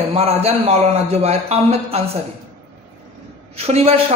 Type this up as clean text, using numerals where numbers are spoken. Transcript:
মারা যান মাওলানা জোবায়ের আহমেদ আনসারী। শনিবার।